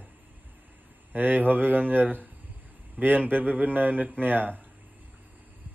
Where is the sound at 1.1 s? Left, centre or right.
Right.